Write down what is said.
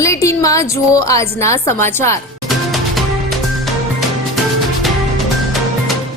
બુલેટિનમાં જુઓ આજના સમાચાર.